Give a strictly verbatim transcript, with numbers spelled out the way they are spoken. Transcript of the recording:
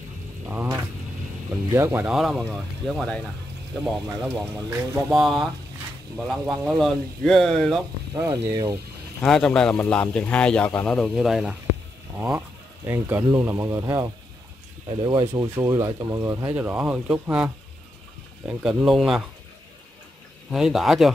Đó, mình vớt ngoài đó đó mọi người, vớt ngoài đây nè. Cái bồn này là bồn mình nuôi bo bo á, mà lăng quăng nó lên ghê lắm, rất là nhiều. Ha, trong đây là mình làm chừng hai giờ là nó được như đây nè. Đó, đen kịnh luôn nè mọi người thấy không? Đây, để quay xui xui lại cho mọi người thấy cho rõ hơn chút ha. Đen kịnh luôn nè, thấy đã chưa?